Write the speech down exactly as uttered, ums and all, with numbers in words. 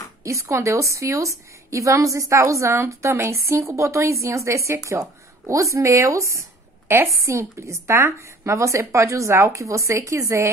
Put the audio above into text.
esconder os fios e vamos estar usando também cinco botõezinhos desse aqui, ó. Os meus é simples, tá? Mas você pode usar o que você quiser.